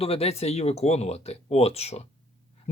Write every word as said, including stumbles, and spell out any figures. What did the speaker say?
Доведеться її виконувати. От що.